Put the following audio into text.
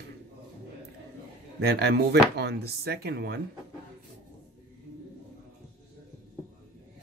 Then I move it on the second one.